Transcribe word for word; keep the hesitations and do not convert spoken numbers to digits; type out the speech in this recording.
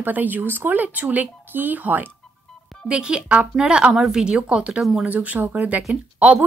পাতা ইউজ করলে চুলে কি হয়। দেখি আপনারা আমার ভিডিও কতটা মনোযোগ সহকারে দেখেন। অবশ্যই।